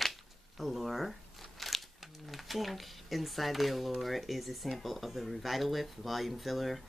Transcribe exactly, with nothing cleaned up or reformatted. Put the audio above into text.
Allure. And I think inside the Allure is a sample of the Revitalift Volume Filler.